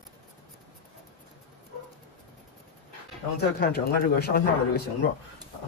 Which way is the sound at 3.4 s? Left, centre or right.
Left.